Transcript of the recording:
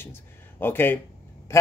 Okay?